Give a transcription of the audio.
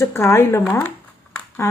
காயிலமா.